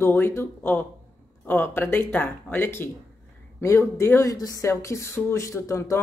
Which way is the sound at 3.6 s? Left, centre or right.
Left.